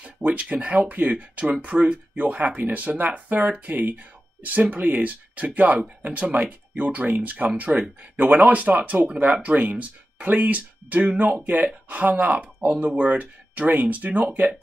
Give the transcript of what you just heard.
which can help you to improve your happiness. And that third key simply is to go and to make your dreams come true. Now, when I start talking about dreams, please do not get hung up on the word dreams. Do not get